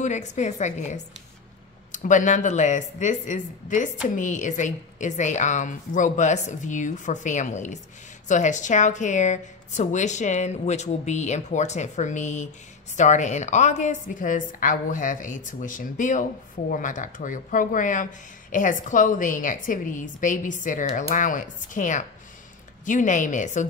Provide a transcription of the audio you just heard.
Expense, I guess. But nonetheless, this to me is a robust view for families. So it has childcare, tuition, which will be important for me starting in August because I will have a tuition bill for my doctoral program. It has clothing, activities, babysitter, allowance, camp, you name it. So